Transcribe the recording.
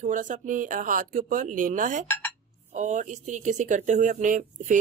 थोड़ा सा अपने हाथ के ऊपर लेना है और इस तरीके से करते हुए अपने फेस।